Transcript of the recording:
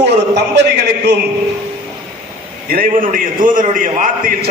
ஒரு தம்பதிகளுக்கும் இறைவனுடைய தூதருடைய வார்த்தையில்.